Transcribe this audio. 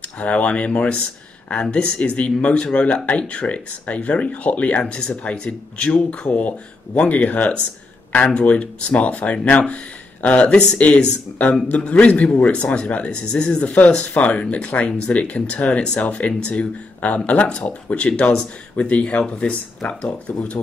Hello, I'm Ian Morris, and this is the Motorola Atrix, a very hotly anticipated dual-core 1 GHz Android smartphone. Now, this is the reason people were excited about this is this is the first phone that claims that it can turn itself into a laptop, which it does with the help of this Lapdock that we'll talk